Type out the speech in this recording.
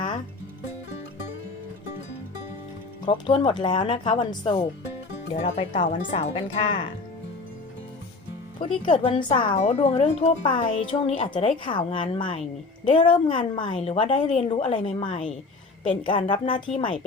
ครบถ้วนหมดแล้วนะคะวันศุกร์เดี๋ยวเราไปต่อวันเสาร์กันค่ะ ผู้ที่เกิดวันเสาร์ดวงเรื่องทั่วไป ช่วงนี้อาจจะได้ข่าวงานใหม่ ได้เริ่มงานใหม่หรือว่าได้เรียนรู้อะไรใหม่ ๆ เป็นการรับหน้าที่ใหม่